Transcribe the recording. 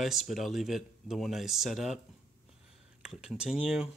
But I'll leave it the one I set up. Click continue.